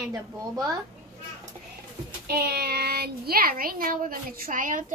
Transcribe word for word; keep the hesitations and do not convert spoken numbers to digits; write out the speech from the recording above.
And a boba. And yeah, right now we're gonna try out the